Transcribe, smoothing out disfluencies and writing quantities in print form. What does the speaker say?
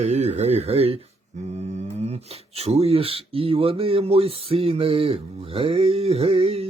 Гей, гей, гей. Чуєш, Іване, мой сине, гей, гей.